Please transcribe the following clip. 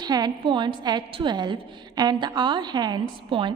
Hand points at 12 and the hour hands point.